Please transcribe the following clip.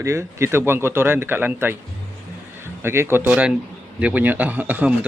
Dia, kita buang kotoran dekat lantai. Okey, kotoran dia punya tu.